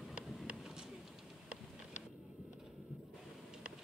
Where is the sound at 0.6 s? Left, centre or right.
Centre.